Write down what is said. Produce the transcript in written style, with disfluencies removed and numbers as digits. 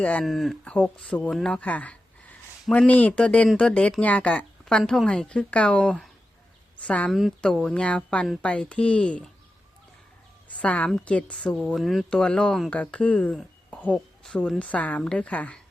อัน60เนาะค่ะ เมื่อนี้ตัวเด่นตัวเด็ดยากะฟันธงให้คือเก่า สามตัวยาฟันไปที่370ตัวร่องก็คือ603เด้อค่ะ